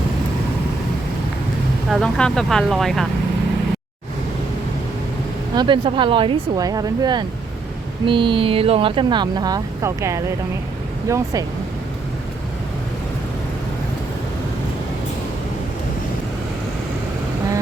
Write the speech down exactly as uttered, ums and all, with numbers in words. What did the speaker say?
เราต้องข้ามสะพานลอยค่ะ เออเป็นสะพานลอยที่สวยค่ะเพื่อนๆ มีโรงรับจำนำนะคะ เก่าแก่เลยตรงนี้ โย่งเสง